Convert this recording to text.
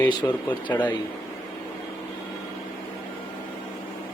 पर चढ़ाई।